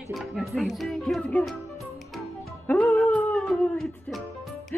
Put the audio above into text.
熱いよ。気をつけな。おー、いって。